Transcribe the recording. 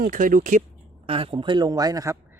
เคยดูคลิปผมเคยลงไว้นะครับ